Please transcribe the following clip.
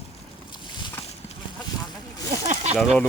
เดี๋ยวเรา